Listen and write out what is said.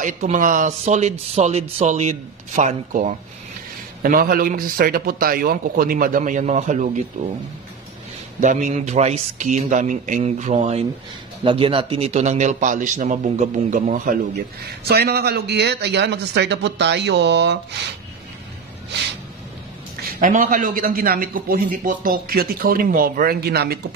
Ko mga solid, solid, solid fan ko. Ay mga kalugit, magsa-start na po tayo. Ang kuko ni Madam, ayan mga kalugit, oh. Daming dry skin, daming ingrown. Lagyan natin ito ng nail polish na mabungga-bungga mga kalugit. So ay mga kalugit, ayan, magsa-start na po tayo. Ay mga kalugit, ang ginamit ko po, hindi po to cuticle remover. Ang ginamit ko